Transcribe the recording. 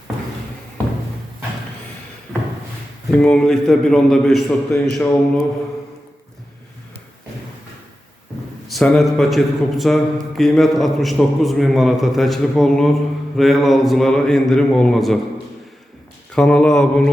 Ümumilikdə 1,5 sotda inşa olunub. Sənəd paket kupça, qiymət 69 min manata təklif olunur. Real alıcılara endirim olunacaq. Kanala abunə.